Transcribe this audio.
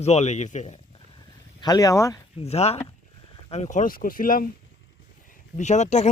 জলে গেছে। খালি আমার যা আমি খরচ করছিলাম 20,000 টাকা।